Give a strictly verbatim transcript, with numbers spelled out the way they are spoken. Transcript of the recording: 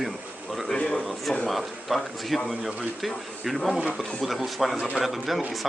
Формат, так, згідно нього йти, і в будь-якому випадку буде голосування за порядок денний і сам.